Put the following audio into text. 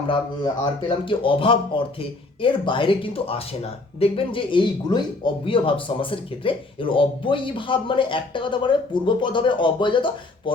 আমরা আর পেলাম কি অভাব অর্থে, এর বাইরে কিন্তু আসে না। দেখবেন যে এইগুলোই অব্যয়ীভাব সমাসের ক্ষেত্রে। এগুলো অব্যয়ীভাব মানে একটা কথা বলে, পূর্বপদ হবে অব্যয়জাত,